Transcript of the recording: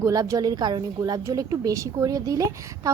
গোলাপ জলের কারণে। গোলাপ জল একটু বেশি করে দিলে।